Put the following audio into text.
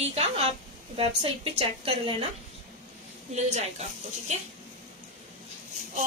का आप वेबसाइट पे चेक कर लेना, मिल जाएगा आपको, ठीक है।